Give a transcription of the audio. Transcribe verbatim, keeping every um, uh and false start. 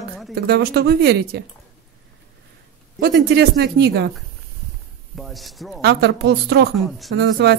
Тогда во что вы верите? Вот интересная книга. Автор Пол Строхм. Она называется.